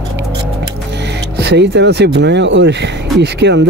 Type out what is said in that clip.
सही तरह से बनाया और इसके अंदर।